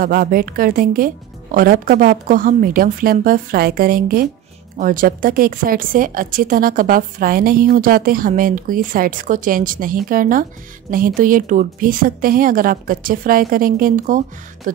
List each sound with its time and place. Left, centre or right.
0.0 s a woman's voice: right